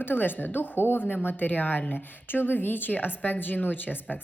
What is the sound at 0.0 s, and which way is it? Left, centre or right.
A woman's voice, left.